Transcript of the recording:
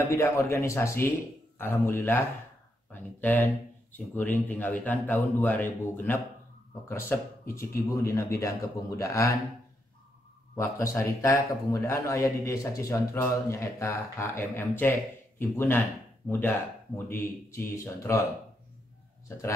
Bidang organisasi, alhamdulillah panginten simkuring ti ngawitan tahun 2006 resep icikibung dina bidang kepemudaan. Waktu sarita kepemudaan nu aya di Desa Cisontrol nyaeta HMMC, Himpunan Muda Mudi Cisontrol. Setelah